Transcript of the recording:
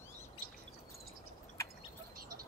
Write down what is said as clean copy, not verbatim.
(no speech)